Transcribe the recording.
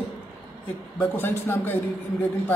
एक बैकोसाइड्स नाम का इंग्रेडिएंट पाया।